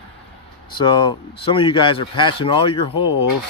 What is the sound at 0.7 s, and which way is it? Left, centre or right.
Speech, centre.